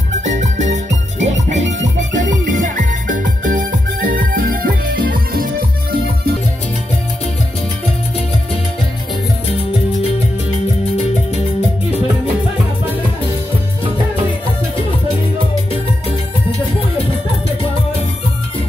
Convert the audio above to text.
Wakaychi, paktarilla. Y para mi pana, Henry Jesús, amigo, desde Puyo, Pastaza, Ecuador.